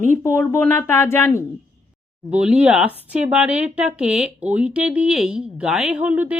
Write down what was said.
পরব না তা জানি। বলি আসছে বারেরটাকে ওইটে দিয়েই গায়ে হলুদে।